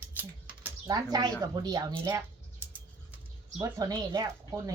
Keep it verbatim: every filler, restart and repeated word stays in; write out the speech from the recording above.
ร้านใจกับผู้เดียวนี่แหล้วเบิดเท่านี้แล้วคน